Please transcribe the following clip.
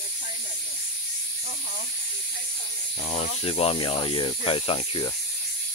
然后丝瓜苗也快上去了。